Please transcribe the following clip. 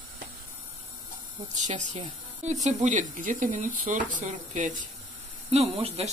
Вот сейчас я... Это будет где-то минут 40-45. Ну, может, даже.